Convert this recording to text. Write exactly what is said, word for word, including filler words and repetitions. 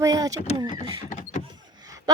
Arabayı açık mı unutmuş?